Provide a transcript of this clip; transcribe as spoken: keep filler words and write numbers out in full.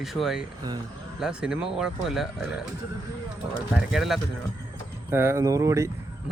Issue ആയി. അല്ല, cinema കുഴപ്പമില്ല, അല്ല, തരക്കേടില്ലാത്ത സിനിമ. നൂറ് കോടി.